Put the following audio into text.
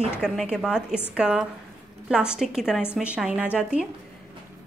Heat करने के बाद इसका प्लास्टिक की तरह इसमें शाइन आ जाती है।